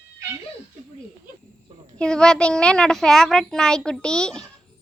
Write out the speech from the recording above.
இது பார்த்தீங்கன்னா என்னோடய ஃபேவரட் நாய்க்குட்டி.